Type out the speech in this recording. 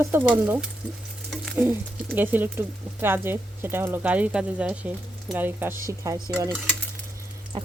তো বন্ধ, গেছিল একটু কাজে, সেটা হলো গাড়ির কাজে যায় সে, গাড়ির কাজ শিখায় সে অনেক।